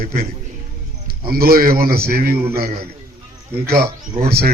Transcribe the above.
అయిపోయింది. అందులో ఏమన్నా సేవింగ్ ఉన్నా కానీ ఇంకా రోడ్ సైడ్.